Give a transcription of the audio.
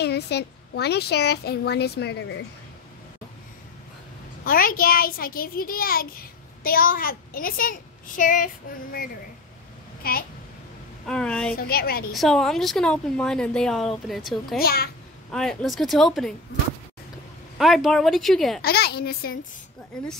Innocent, one is sheriff, and one is murderer. Alright, guys, I gave you the egg. They all have innocent, sheriff, or murderer. Okay? Alright. So get ready. So I'm just going to open mine and they all open it too, okay? Yeah. Alright, let's get to opening. Alright, Bart, what did you get? I got innocent. Got innocent.